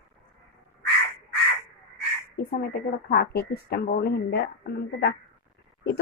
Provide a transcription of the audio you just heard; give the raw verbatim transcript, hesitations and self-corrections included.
ഈ സമയത്തൊക്കെ ഇവിടെ കാക്കയൊക്കെ ഇഷ്ടം പോലെ ഉണ്ട്. അപ്പം നമുക്ക് ദാ.